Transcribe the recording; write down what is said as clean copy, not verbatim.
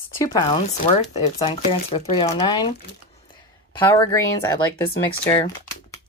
2 pounds worth. It's on clearance for $3.09. Power Greens, I like this mixture.